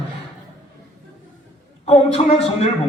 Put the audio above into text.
그 엄청난 손해를 본.